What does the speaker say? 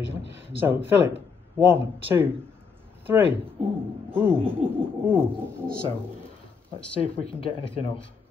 So Philip, 1, 2, 3. Ooh, ooh, ooh. So let's see if we can get anything off.